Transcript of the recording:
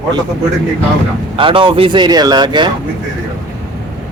ഓട്ടത്തെ വീടിന് കാവില. അവിടെ office area അല്ലേ അതൊക്കെ? Office area.